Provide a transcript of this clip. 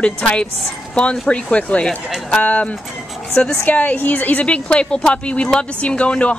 Types bonds pretty quickly. So this guy, he's a big playful puppy. We'd love to see him go into a